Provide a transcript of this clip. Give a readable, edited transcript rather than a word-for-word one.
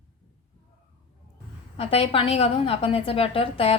आता हे पाणी घालून आपण याचं बॅटर तयार.